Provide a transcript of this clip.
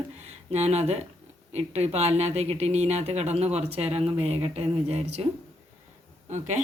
ഞാനത് ഇട്ട് ഈ പാലിനകത്തേക്ക് ഇട്ട് ഇനി ഇതിനകത്ത് കിടന്ന് കുറച്ച് നേരം അങ്ങ് വേകട്ടെ എന്ന് വിചാരിച്ചു. ഓക്കെ.